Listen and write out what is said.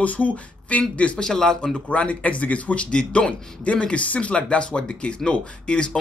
Who think they specialize on the Quranic exegesis, which they don't. They make it seem like that's what the case. No, it is.